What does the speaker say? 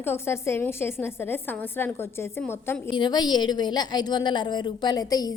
ఒకసారి సేవింగ్స్ చేసినా సరే సంవత్సరానికి వచ్చేసి మొత్తం 27,560 రూపాయలు అయితే.